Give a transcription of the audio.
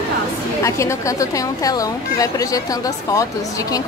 Aqui no canto tem um telão que vai projetando as fotos de quem